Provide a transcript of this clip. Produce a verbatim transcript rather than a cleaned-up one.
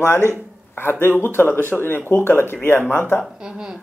Soomaali hadday ugu talagasho inay kuu kala kiciyaan maanta.